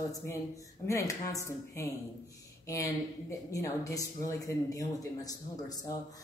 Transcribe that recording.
I've been in constant pain and, you know, just really couldn't deal with it much longer. So